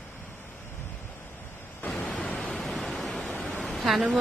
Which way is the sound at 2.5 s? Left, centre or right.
Centre.